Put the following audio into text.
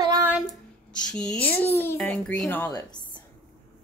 Put on cheese and green olives.